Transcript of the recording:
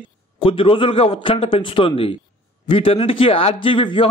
కొద్ది రోజులుగా ఉత్కంఠ పెంచుతోంది. వీటన్నిటికీ ఆర్జీవీ వ్యూహం.